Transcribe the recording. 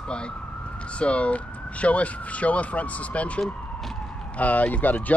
Bike. So Showa front suspension. You've got